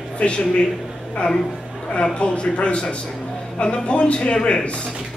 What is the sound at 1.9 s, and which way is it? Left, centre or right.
Speech, left.